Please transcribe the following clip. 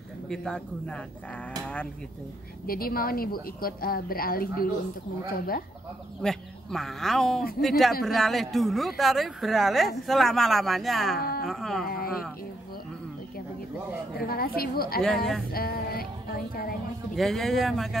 Kita gunakan gitu. Jadi mau nih Bu ikut beralih dulu untuk mencoba? Wah, mau, tidak beralih dulu tapi beralih selama-lamanya. Baik Ibu. Oke begitu. Terima kasih Ibu atas wawancaranya sedikit. Ya, makasih.